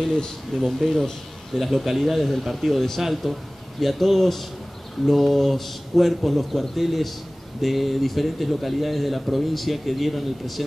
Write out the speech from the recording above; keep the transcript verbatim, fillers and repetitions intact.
De bomberos de las localidades del partido de Salto y a todos los cuerpos, los cuarteles de diferentes localidades de la provincia que dieron el presente.